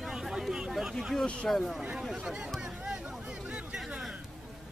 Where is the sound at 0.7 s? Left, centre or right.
Centre.